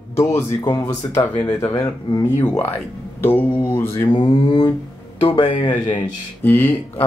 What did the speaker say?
12, como você tá vendo aí, tá vendo? MIUI 12, muito bem, minha gente. E